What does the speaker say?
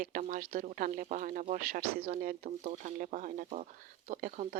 একটা মাস ধরে উঠান লেপা হয় না, বর্ষার সিজনে একদম তো উঠান লেপা হয় না। তো এখন তো।